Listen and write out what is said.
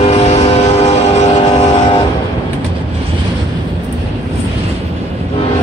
(no speech)